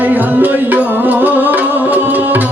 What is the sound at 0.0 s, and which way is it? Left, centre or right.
Music, right.